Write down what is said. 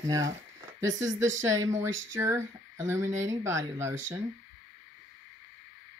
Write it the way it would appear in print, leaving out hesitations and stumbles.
Now, this is the SheaMoisture Illuminating Body Lotion.